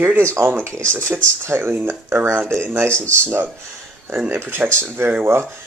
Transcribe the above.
Here it is on the case. It fits tightly around it, nice and snug, and it protects it very well.